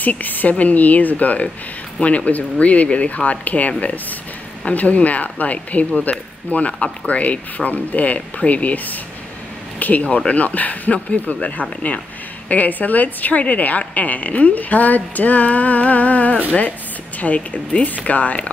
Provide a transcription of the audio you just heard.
6-7 years ago when it was really, really hard canvas. I'm talking about like people that want to upgrade from their previous keyholder, not people that have it now. Okay, so let's trade it out and ta-da! Let's take this guy